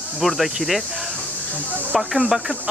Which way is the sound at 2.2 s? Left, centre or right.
Centre.